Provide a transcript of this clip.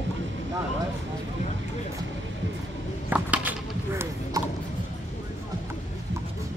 Nine, right?